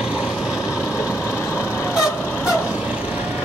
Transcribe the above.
(no speech)